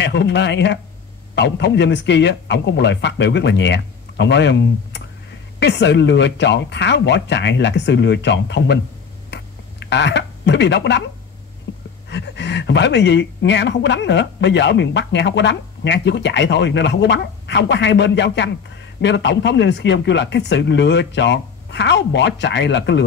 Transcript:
Hôm nay á, Tổng thống Zelensky á, ổng có một lời phát biểu rất là nhẹ. Ông nói cái sự lựa chọn tháo bỏ chạy là cái sự lựa chọn thông minh. Bởi vì đâu có đánh. Bởi vì gì? Nga nó không có đánh nữa. Bây giờ ở miền Bắc Nga không có đánh, Nga chỉ có chạy thôi, nên là không có bắn, không có hai bên giao tranh. Nên là Tổng thống Zelensky ông kêu là cái sự lựa chọn tháo bỏ chạy là cái lựa.